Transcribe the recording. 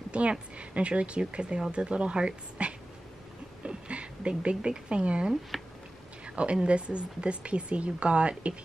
Dance. And it's really cute because they all did little hearts. Big, big, big fan. Oh, and this is this PC you got if